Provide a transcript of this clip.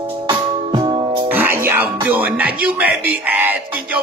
How y'all doing? Now you may be asking.